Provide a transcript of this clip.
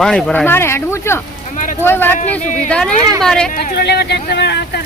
પાણી ભરાય. અમારે હેડવું છે, કોઈ વાતની સુવિધા નહીં અમારે. કચરો લેવા ટ્રેક્ટર.